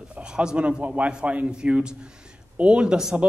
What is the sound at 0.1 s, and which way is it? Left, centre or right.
A man's voice, centre.